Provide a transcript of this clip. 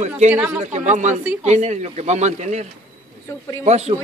¿Quién es lo que va a mantener? Sufrimos.